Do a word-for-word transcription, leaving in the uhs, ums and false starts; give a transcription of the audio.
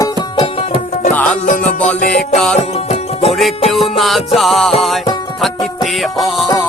লালন বলে কারো করে কেউ না যায়, থাকিতে হয়।